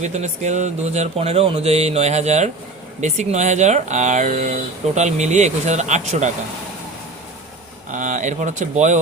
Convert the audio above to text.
বেতন স্কেল 2015 অনুযায়ী 9,000, বেসিক 9,000 আর টোটাল মিলিয়ে 21,800 টাকা। এরপর হচ্ছে বয়স।